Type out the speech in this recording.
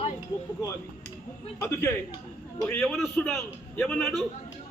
ఒప్పుకోవాలి. అందుకే ఒక యవనస్తుడు ఏమన్నాడు?